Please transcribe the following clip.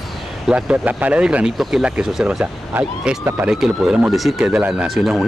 La pared de granito, que es la que se observa, o sea, hay esta pared que le podríamos decir que es de las Naciones Unidas.